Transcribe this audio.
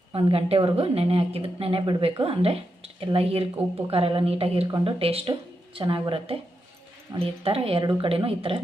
1 ಗಂಟೆವರೆಗೂ ನೆನೆ ಬಿಡಬೇಕು. ಅಂದರೆ ಎಲ್ಲ ಉಪ್ಪು ಖಾರ ಎಲ್ಲ ನೀಟಾಗಿ ಹೀರ್ಕೊಂಡು ಟೇಸ್ಟು ಚೆನ್ನಾಗಿ ಬರುತ್ತೆ. ನೋಡಿ, ಈ ಥರ ಎರಡು ಕಡೆಯೂ ಈ ಥರ.